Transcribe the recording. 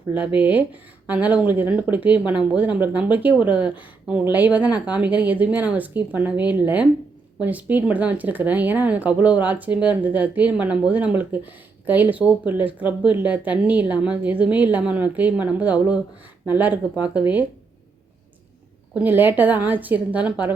ஃபுல்லாகவே. அதனால் உங்களுக்கு ரெண்டு படி க்ளீன் பண்ணும்போது நம்மளுக்கே ஒரு உங்களுக்கு லைவாக தான் நான் காமிக்கிறேன். எதுவுமே நான் ஸ்கிப் பண்ணவே இல்லை. கொஞ்சம் ஸ்பீட் மட்டும் தான் வச்சுருக்கிறேன். ஏன்னா எனக்கு அவ்வளோ ஒரு ஆச்சரியமாக இருந்தது. அது க்ளீன் பண்ணும்போது நம்மளுக்கு கையில் சோப்பு இல்லை, ஸ்க்ரப்பு இல்லை, தண்ணி இல்லாமல், எதுவுமே இல்லாமல் நம்ம க்ளீன் பண்ணும்போது அவ்வளோ நல்லாயிருக்கு பார்க்கவே. கொஞ்சம் லேட்டாக தான் ஆச்சு, இருந்தாலும் பரவாயில்ல.